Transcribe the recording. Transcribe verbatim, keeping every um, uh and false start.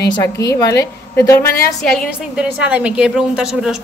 Tenéis aquí, ¿vale? De todas maneras, si alguien está interesada y me quiere preguntar sobre los